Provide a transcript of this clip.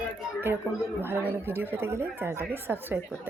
এরকম ভালো ভালো ভিডিও পেতে গেলে চ্যানেলটাকে সাবস্ক্রাইব করতে।